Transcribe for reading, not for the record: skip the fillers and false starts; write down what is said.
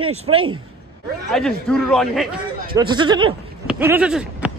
Can't explain. I just doodled on your hand.